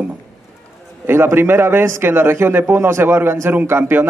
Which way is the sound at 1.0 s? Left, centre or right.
Right.